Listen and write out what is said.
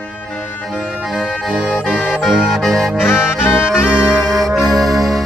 (no speech)